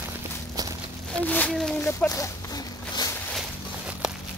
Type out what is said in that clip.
Ay, me quedó en la pata.